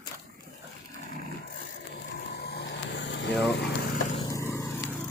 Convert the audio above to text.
Yo.